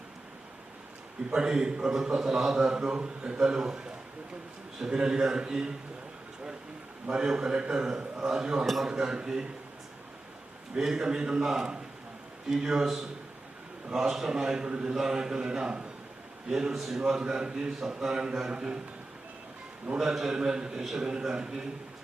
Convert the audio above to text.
ఇప్పటి ప్రభుత్వ సలహాదారులు పెద్దలు షబీర్ అలీ గారికి మరియు కలెక్టర్ రాజీవ్ హనుమంత్ గారికి, వేదిక మీద ఉన్న టీజీఓఎస్ రాష్ట్ర నాయకులు, జిల్లా నాయకులైన ఏలూరు శ్రీనివాస్ గారికి, సత్యనారాయణ గారికి, నూడా చైర్మన్ కేశవేణు గారికి.